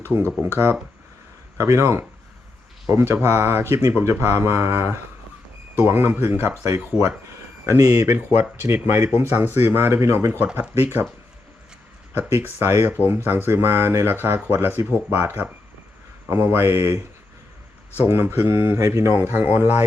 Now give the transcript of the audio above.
ทุ่งกับผมครับ ครับพี่น้อง ผมจะพาคลิปนี้ผมจะพามา ตวงน้ำผึ้งครับใส่ขวด อันนี้เป็นขวดชนิดใหม่ที่ผมสั่งซื้อมาเด้อพี่น้องเป็นขวดพลาสติกครับ พลาสติกใสครับผมสั่งซื้อมาในราคาขวดละ16 บาทครับ เอามาไว้ ส่งน้ำผึ้งให้พี่น้องทางออนไลน์